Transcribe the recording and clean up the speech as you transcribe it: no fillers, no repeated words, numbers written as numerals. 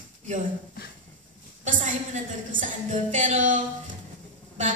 Yon. Basahin mo na doon kung saan doon. Pero,